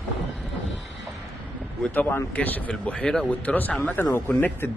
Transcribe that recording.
وطبعا كاشف البحيرة والتراس عامة هو connected.